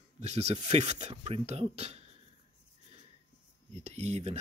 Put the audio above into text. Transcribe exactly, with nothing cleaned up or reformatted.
This is a fifth printout. It even